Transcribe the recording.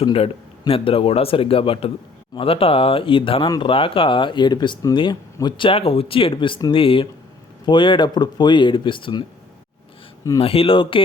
ఉంటాడు. నిద్ర కూడా సరిగ్గా పట్టదు. మొదట ఈ ధనం రాక ఏడిపిస్తుంది, వచ్చాక వచ్చి ఏడిపిస్తుంది, పోయేటప్పుడు పోయి ఏడిపిస్తుంది. నహిలోకే.